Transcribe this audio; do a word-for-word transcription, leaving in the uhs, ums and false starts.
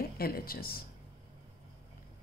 L H S.